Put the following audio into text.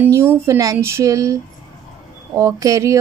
New financial or career.